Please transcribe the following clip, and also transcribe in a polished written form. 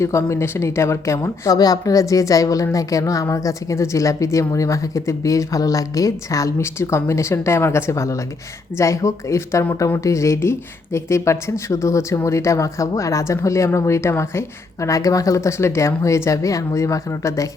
Combination এটা আবার কেমন। তবে আপনারা যে যাই বলেন না কেন, আমার কাছে কিন্তু জিলাপি দিয়ে মুড়ি মাখা খেতে বেশ ভালো লাগে। ঝাল মিষ্টির কম্বিনেশনটাই আমার কাছে ভালো লাগে। যাই হোক, ইফতার মোটামুটি রেডি, দেখতেই পাচ্ছেন। শুধু হচ্ছে মুড়িটা মাখাবো, আর আজান হলে আমরা মুড়িটা মাখাই, কারণ আগে মাখালে তো আসলে ড্যাম হয়ে যাবে। আর মুড়ি মাখানোটা দেখেন।